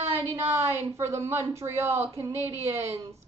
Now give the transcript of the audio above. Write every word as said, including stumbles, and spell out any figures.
ninety-nine for the Montreal Canadiens,